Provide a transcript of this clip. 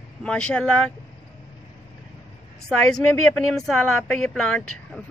माशाल्लाह साइज़ में भी अपनी मिसाल आप है ये प्लांट।